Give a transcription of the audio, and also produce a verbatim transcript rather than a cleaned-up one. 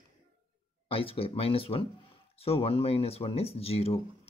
I square minus one. So one minus one is zero.